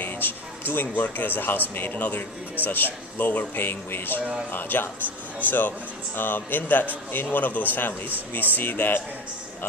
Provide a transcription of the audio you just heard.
Doing work as a housemaid and other such lower paying wage jobs. So in one of those families, we see that.